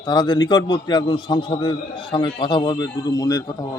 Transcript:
তারা যে নিকটবর্তী একজন সংসদের সঙ্গে কথা বলবে, দুটো মনের কথা বলবে।